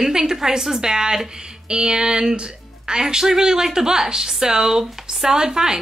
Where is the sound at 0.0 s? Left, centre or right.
Centre.